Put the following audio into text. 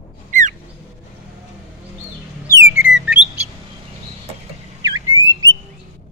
(no speech)